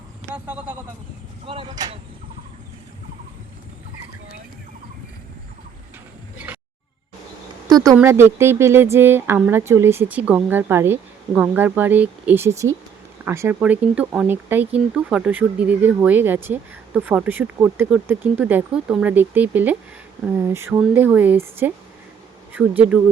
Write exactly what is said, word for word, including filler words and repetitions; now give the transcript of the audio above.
ব্যাস, থাকো থাকো থাকো, এবার এবার তাকাও। তো তোমরা দেখতেই পেলে যে আমরা চলে এসেছি গঙ্গার পাড়ে। গঙ্গার পাড়ে এসেছি, আসার পরে কিন্তু অনেকটাই কিন্তু ফটোশ্যুট দিদিদের হয়ে গেছে। তো ফটোশ্যুট করতে করতে কিন্তু দেখো তোমরা দেখতেই পেলে সন্ধে হয়ে এসছে, সূর্য।